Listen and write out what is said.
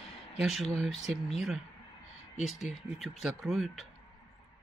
Я желаю всем мира. Если YouTube закроют.